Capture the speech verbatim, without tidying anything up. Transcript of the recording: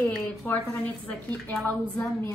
Porta-canetas aqui, ela usa menos.